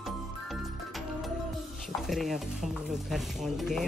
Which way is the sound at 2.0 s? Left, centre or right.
Centre.